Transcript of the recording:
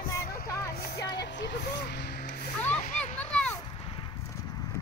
مردم تا همه جای چی بگو؟